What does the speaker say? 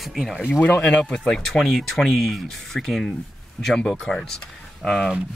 You know, we don't end up with like 20 freaking jumbo cards.